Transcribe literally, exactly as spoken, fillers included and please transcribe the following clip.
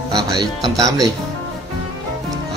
ba phẩy tám tám đi.